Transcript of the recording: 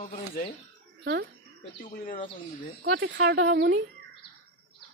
हँ? कति उक्लिन नसक्ने। कति खाल्टो छ मुनि?